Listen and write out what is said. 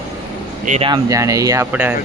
એ રામ જાણે, એ આપણે.